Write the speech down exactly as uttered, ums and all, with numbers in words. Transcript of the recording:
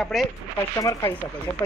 આપણે કસ્ટમર ખાઈ શકે છે.